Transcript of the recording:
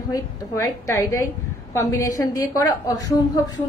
White tie dye combination দিয়ে করা, অসম্ভব সুন্দর।